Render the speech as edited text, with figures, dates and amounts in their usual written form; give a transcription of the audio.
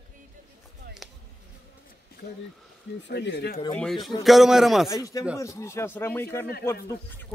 Care pensioneri care au mai ieșit. Care au mai rămas? Aici suntem vârstnici și să rămâi care nu pot duc.